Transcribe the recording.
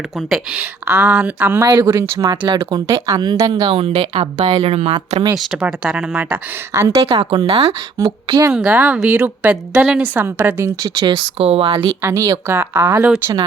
మాట్లాడుకుంటే, ఆ అమ్మాయిల గురించి మాట్లాడుకుంటే అందంగా ఉండే అబ్బాయిలను మాత్రమే ఇష్టపడతారనమాట. అంతేకాకుండా ముఖ్యంగా వీరు పెద్దలని సంప్రదించి చేసుకోవాలి అని ఒక ఆలోచన.